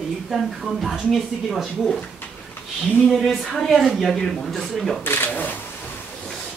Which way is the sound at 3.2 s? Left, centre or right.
Centre.